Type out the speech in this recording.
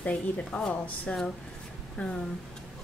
They eat it all. So.